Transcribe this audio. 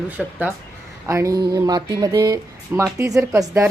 शकता. आणि मातीमध्ये माती जर कसदार.